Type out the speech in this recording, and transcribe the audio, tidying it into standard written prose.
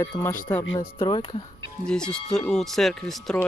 Это масштабная стройка. Здесь у церкви строят.